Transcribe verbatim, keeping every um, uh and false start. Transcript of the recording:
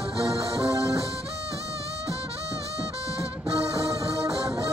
(no speech)